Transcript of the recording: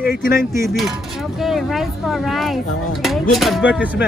89 TV. Okay, rice for rice. Good advertisement.